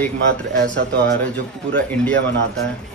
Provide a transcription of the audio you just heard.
एकमात्र ऐसा त्यौहार है जो पूरा इंडिया मनाता है।